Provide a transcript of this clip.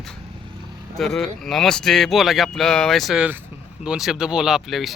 तर नमस्ते, बोला की आपलं वयस दोन शब्द बोला आपल्याविषयी.